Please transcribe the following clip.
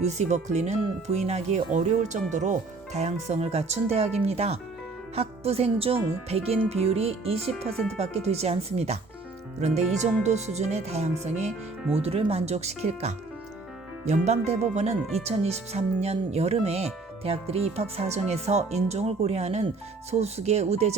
UC 버클리는 부인하기 어려울 정도로 다양성을 갖춘 대학입니다. 학부생 중 백인 비율이 20%밖에 되지 않습니다. 그런데 이 정도 수준의 다양성이 모두를 만족시킬까? 연방대법원은 2023년 여름에 대학들이 입학 사정에서 인종을 고려하는 소수계 우대적